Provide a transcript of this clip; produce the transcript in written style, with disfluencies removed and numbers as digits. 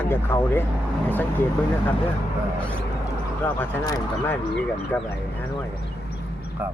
จะเข้าเด้ให้สังเกตเบิ่งนะครับเด้อ เราพัฒนาก็มาดีกันกับไอ้ฮานอย